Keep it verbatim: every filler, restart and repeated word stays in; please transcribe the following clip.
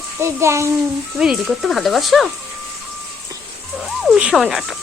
তুমি রিল করতে ভালোবাসো? সোনাটা।